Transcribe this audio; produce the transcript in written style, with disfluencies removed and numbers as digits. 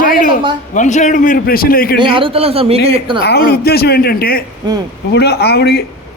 One side మీరు ప్రశ్న వేయకండి. నేను అడుగుతలేను సార్, మీకే చెప్తున్నా. ఆవిడ ఉద్దేశం ఏంటంటే ఇప్పుడు ఆవిడ.